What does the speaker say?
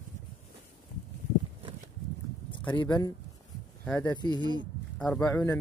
تقريبا هذا فيه 40.